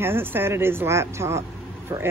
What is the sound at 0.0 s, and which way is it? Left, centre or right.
Speech, centre.